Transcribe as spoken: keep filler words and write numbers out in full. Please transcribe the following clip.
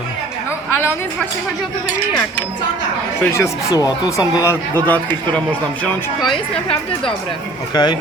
No, ale on jest właśnie, chodzi o to, że nijaki. Czyli się spsuło. Tu są doda- dodatki, które można wziąć. To jest naprawdę dobre. Okej.